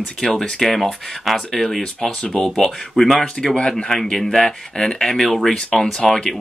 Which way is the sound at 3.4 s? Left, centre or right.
Centre.